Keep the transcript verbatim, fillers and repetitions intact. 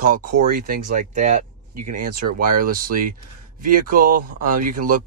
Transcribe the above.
Call Corey, things like that. You can answer it wirelessly. Vehicle, um, you can look.